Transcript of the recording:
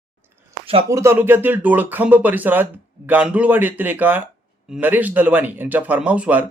शहापूर तालुक्यातील डोळखांब परिसरात गांडुळवाड येथील एका नरेश दलवानी यांच्या फार्महाऊसवर.